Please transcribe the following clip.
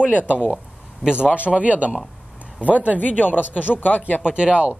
Более того, без вашего ведома. В этом видео я вам расскажу, как я потерял.